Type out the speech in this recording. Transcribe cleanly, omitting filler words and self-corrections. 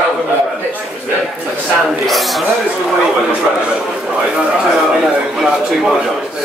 Like sandy.